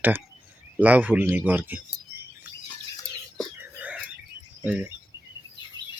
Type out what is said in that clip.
একটা লাউ ফুল নিব আর কি। এই যে।